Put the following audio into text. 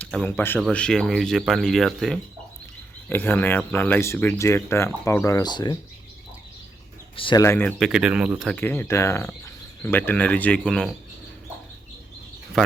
এবং পাশাপাশি আমি ওই যে পানির ইয়াতে এখানে আপনার লাইসোভিট যে একটা পাউডার আছে, স্যালাইনের প্যাকেটের মতো থাকে, এটা ভেটেরিনারি যে কোনো।